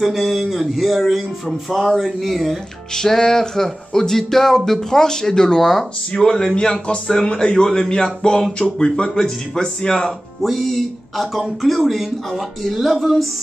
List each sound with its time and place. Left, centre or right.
0.0 s speech: centre
2.9 s music: centre
6.1 s a sound: left
10.4 s speech: centre
12.3 s music: centre
12.7 s speech: centre